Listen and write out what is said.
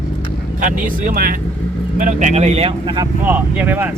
คันนี้ซื้อมา ไม่ต้องแต่งอะไรแล้วนะครับ ก็เรียกได้ว่า